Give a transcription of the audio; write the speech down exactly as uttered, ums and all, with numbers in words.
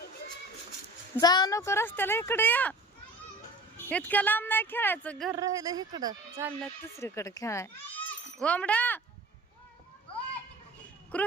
जाऊ नको रस्त्याला, इकडे या. इतक्या लांब नाही खेळायचं, घर राहिलं इकडं, चाललं दुसरीकडे खेळाय. ओमडा.